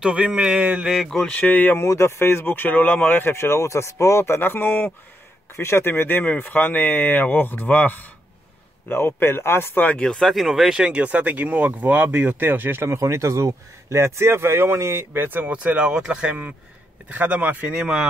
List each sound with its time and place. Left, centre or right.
0.0 s a sound: centre
0.9 s speech: centre
1.3 s speech: left
1.8 s speech: left
9.9 s speech: centre
10.8 s speech: centre
12.9 s speech: right